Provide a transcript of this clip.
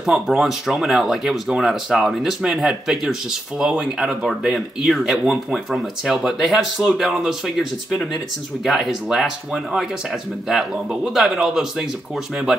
Pump Braun Strowman out like it was going out of style. I mean, this man had figures just flowing out of our damn ears at one point from Mattel, but they have slowed down on those figures. It's been a minute since we got his last one. Oh, I guess it hasn't been that long, but we'll dive into all those things, of course, man. But